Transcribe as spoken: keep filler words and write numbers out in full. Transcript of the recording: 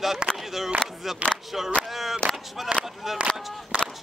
That be there was a bunch, a rare bunch, when a rattle and bunch, bunch.